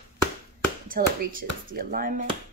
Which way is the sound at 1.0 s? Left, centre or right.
Right.